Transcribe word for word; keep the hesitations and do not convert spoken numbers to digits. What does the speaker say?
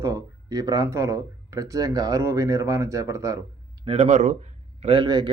ఈ ప్రాంతంలో ప్రత్యేకంగా ఆర్ఓబి నిర్మాణం చేపడతారు. నిడమర్రు రైల్వే.